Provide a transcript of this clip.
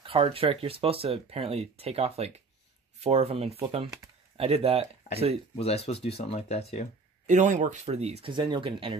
Card trick. You're supposed to apparently take off like 4 of them and flip them. I did that. Was I supposed to do something like that too? It only works for these, because then you'll get an energy.